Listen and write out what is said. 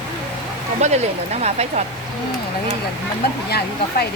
เขาบ่ได้เล่นหรอกนะมาไฟช็อต แล้วนี่กันมันถึงยากอยู่กับไฟ